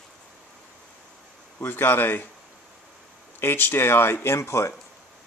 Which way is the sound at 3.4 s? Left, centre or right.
Left.